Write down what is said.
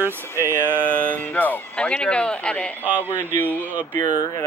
And No. I'm going to go edit. We're going to do a beer and